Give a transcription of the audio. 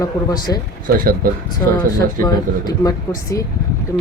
প্রবাসে 6-7 বার। 6-7 মাস ট্রিটমেন্ট করছি।